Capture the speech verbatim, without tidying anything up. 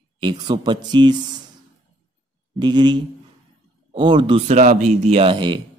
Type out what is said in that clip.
एक सौ पच्चीस डिग्री और दूसरा भी दिया है।